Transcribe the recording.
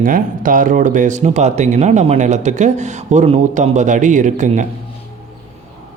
தார் ரோடு பேஸ்னு பார்த்தீங்கன்னா நம்ம நிலத்துக்கு ஒரு 150 அடி இருக்குங்க.